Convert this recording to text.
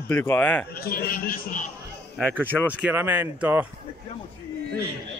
Pubblico, eh. Ecco, c'è lo schieramento.